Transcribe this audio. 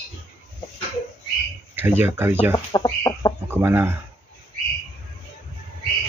Kerja, kerja. Mau kemana?